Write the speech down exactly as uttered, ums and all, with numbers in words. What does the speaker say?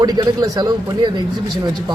கோடிக்கணக்கில் செலவு பண்ணி அதை எக்ஸிபிஷன் வச்சு.